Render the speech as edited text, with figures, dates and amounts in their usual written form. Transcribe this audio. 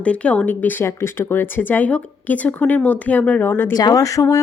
আমাদেরকে অনেক বেশি আকৃষ্ট করেছে। যাই হোক, কিছুক্ষণের মধ্যে আমরা রওনা দিব। যাওয়ার সময়।